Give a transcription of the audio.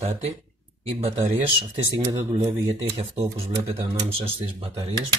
Οι μπαταρίες, αυτή τη στιγμή δεν δουλεύει γιατί έχει αυτό, όπως βλέπετε, ανάμεσα στις μπαταρίες.